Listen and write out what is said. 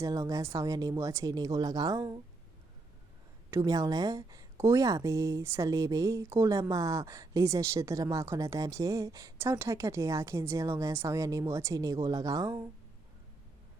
လုပ်ငန်းဆောင်ရွက်နေမှုအခြေအနေကို၎င်း၊တူမြောင်လမ်း900ပေ14ပေ9လက်မ48.7တန်းဖြင့်6ထက်ကတ်တရားခင်းခြင်းလုပ်ငန်းဆောင်ရွက်နေမှုအခြေအနေကို၎င်း။